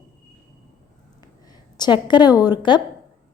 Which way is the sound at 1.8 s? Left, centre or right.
Centre.